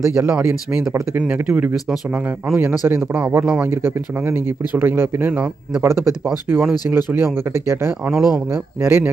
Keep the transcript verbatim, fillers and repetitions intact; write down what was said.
எல்லா ஆடியன்ஸுமே இந்த படத்துக்கு நெகட்டிவ் ரிவ்யூஸ் தான் சொன்னாங்க. நானும் என்ன சார் இந்த படம் அவார்ட்லாம் வாங்கியிருக்கு அப்படின்னு சொன்னாங்க. நீங்கள் இப்படி சொல்றீங்களா அப்படின்னு நான் இந்த படத்தை பற்றி பாசிட்டிவான விஷயங்களை சொல்லி அவங்க கிட்ட கேட்டேன். ஆனாலும் அவங்க நிறைய.